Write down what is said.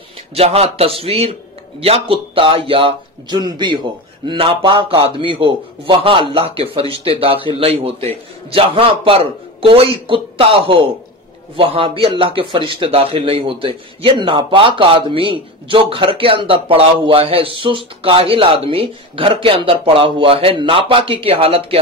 जहां तस्वीर या कुत्ता या जुनबी हो, नापाक आदमी हो, वहां अल्लाह के फरिश्ते दाखिल नहीं होते। जहां पर कोई कुत्ता हो वहां भी अल्लाह के फरिश्ते दाखिल नहीं होते। ये नापाक आदमी जो घर के अंदर पड़ा हुआ है, सुस्त काहिल आदमी घर के अंदर पड़ा हुआ है, नापाकी की हालत के।